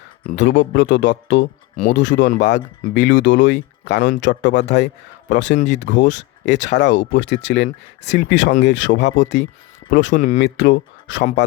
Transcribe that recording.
ধ্রুবব্রত Dutta, Madhusudan bug, Bilu দোলই, কানন চট্টোপাধ্যায়, প্রসেনজিৎ ঘোষ। এছাড়াও উপস্থিত ছিলেন শিল্পী সংঘের সভাপতি প্রসূন মিত্র, সম্পাদক।